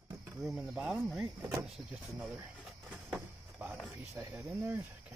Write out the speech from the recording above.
Room in the bottom, right? And this is just another bottom piece I had in there.